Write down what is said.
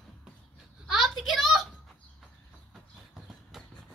I have to get up!